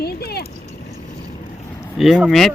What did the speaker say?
એ મેં.